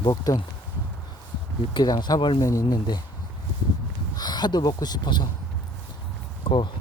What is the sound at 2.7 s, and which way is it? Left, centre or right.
Speech, left.